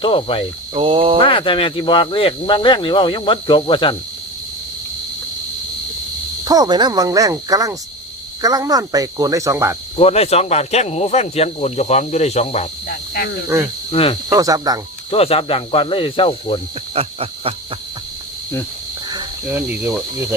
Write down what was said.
โทรไป โอ้ มาแต่แม่ที่บอกเลขบางแรงนี่เว้ายังบ่จบว่าซั่น โทรไปนำวังแรงกำลังนอนไปโกนได้2 บาท โกนได้2 บาทแข้งหูฟังเสียงโกนเจ้าของอยู่ได้2 บาท ดังกัก เออ เออ โทรศัพท์ดัง โทรศัพท์ดังก่อนเลยเศร้าโกน เอออีกอยู่ไส